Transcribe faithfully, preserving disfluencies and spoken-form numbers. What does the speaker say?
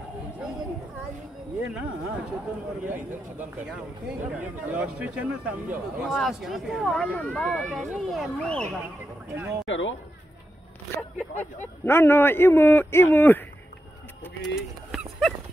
ये ना, हाँ, शुतुरमुर्ग है। ये ऑस्ट्रिच है ना सामने। वो ऑस्ट्रिच तो और लंबा होता है ना, ये एमू होगा। करो। No no, emu emu.